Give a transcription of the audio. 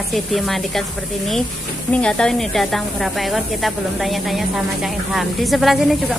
Masih dimandikan seperti ini. Ini nggak tahu ini datang berapa ekor, kita belum tanya-tanya sama Cak Ilham. Di sebelah sini juga